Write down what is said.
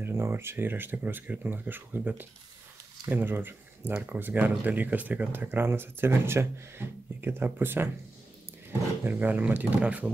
Nežinau, ar čia yra iš tikrųjų skirtumas kažkoks, bet vienu žodžiu. Dar koks geras dalykas, tai kad ekranas atsiverčia į kitą pusę ir galim matyt, ką filmuojam.